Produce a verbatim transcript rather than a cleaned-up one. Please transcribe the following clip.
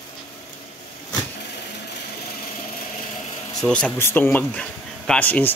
So sa gustong mag cash in.